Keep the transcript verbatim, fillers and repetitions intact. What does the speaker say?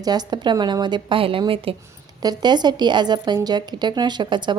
जास्त प्रमाणामध्ये पाहायला मिळते. तर त्यासाठी आज आपण ज्या कीटकनाशकाचा.